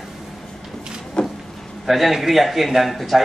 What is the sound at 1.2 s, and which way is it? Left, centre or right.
Vehicle, left.